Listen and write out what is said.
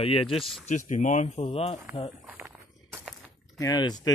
But yeah, just be mindful of that. You know, there's